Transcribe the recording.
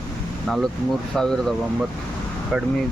43,009 ಕಡಿಮೆ.